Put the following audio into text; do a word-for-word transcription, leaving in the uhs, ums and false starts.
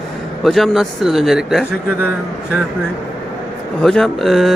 Hocam nasılsınız öncelikle? Teşekkür ederim Şeref Bey. Hocam e,